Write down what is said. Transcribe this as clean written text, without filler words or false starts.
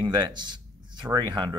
That's 300.